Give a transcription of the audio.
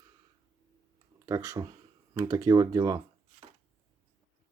Так що, ну, такі от діла.